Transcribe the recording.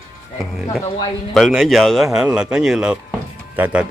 Từ nãy giờ á hả là coi như là trời trời.